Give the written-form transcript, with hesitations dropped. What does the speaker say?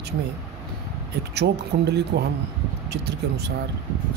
में एक चोक कुंडली को हम चित्र के अनुसार।